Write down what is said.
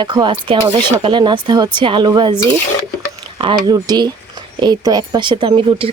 দেখো আজকে আমাদের সকালে নাস্তা হচ্ছে আলু ভাজি আর রুটি। এই তো এক পাশে তো আমি রুটির